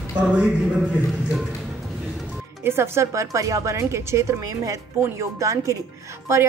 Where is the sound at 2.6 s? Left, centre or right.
Right.